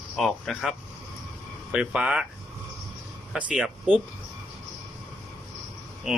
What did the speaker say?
ออกนะครับ ไฟฟ้า ถ้าเสียบปุ๊บ